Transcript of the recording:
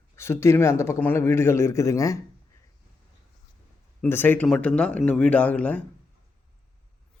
சுற்றிலுமே அந்த பக்கமெல்லாம் வீடுகள் இருக்குதுங்க. இந்த சைட்டில் மட்டும்தான் இன்னும் வீடு ஆகலை.